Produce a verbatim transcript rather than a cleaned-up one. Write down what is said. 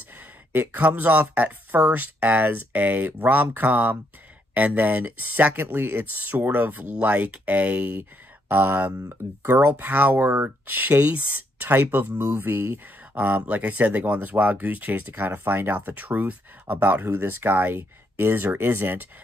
It comes off at first as a rom-com, and then secondly, it's sort of like a um, girl power chase type of movie. Um, like I said, they go on this wild goose chase to kind of find out the truth about who this guy is or isn't.